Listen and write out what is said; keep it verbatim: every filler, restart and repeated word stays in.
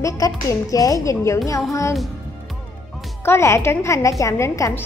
Biết cách kiềm chế, gìn giữ nhau hơn. Có lẽ Trấn Thành đã chạm đến cảm